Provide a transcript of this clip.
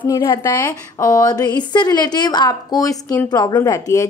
नहीं रहता है और इससे रिलेटिव आपको स्किन प्रॉब्लम रहती है।